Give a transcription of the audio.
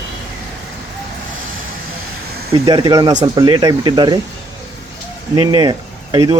ವಿದ್ಯಾರ್ಥಿಗಳನ್ನು ಸ್ವಲ್ಪ ಲೇಟಾಗಿ ಬಿಟ್ಟಿದ್ದಾರೆ. ನಿನ್ನೆ 5.